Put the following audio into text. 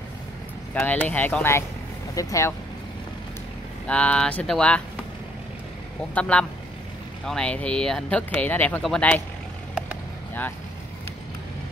Cần này liên hệ con này. Con tiếp theo là Shindaiwa 485. Con này thì hình thức thì nó đẹp hơn con bên đây. Rồi.